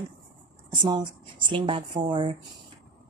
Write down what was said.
A small sling bag for